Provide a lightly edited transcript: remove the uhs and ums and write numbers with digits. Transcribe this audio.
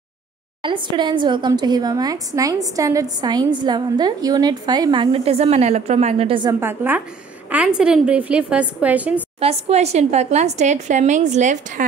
Hello students, welcome to Hiba Maths. 9th standard சயின்ஸில் வந்து unit 5 magnetism and electromagnetism பார்க்கலாம். Answer in briefly first question பார்க்கலாம். State Fleming's left